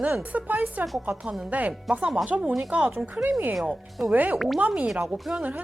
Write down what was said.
Spicy할 것 같았는데 막상 마셔보니까 좀 creamy해요. 왜 우마미라고 표현을